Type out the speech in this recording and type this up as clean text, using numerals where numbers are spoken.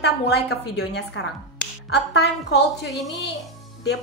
Kita mulai ke videonya sekarang. A Time Called You ini dia